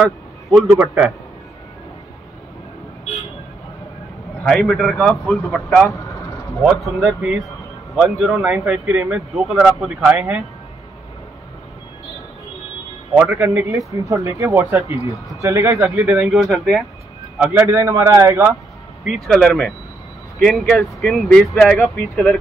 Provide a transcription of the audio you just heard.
Full दुपट्टा है, 2.5 metre का full दुपट्टा, बहुत सुंदर पीस। 1095 की रेंज में दो कलर आपको दिखाए हैं। ऑर्डर करने के लिए स्क्रीनशॉट लेके व्हाट्सएप कीजिए। तो चलेगा इस अगले डिजाइन की ओर चलते हैं। अगला डिजाइन हमारा आएगा पीच कलर में, स्किन बेस पे आएगा पीच कलर।